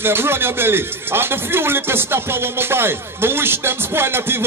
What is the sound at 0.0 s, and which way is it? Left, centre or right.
Speech, right.